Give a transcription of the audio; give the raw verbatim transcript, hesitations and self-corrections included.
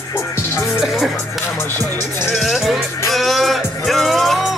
I feel like my grandma's young.